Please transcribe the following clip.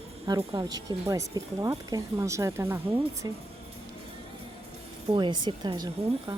А рукавчики без підкладки, манжети на гумці. В поясі теж гумка.